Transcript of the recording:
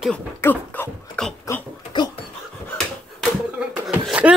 Go, go, go, go, go, go.